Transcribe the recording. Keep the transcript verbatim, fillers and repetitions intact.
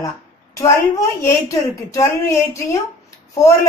டுவெல்வும் எயிட்டும் இருக்கு. டுவெல்வும் எயிட்டையும் ஃபோரில்.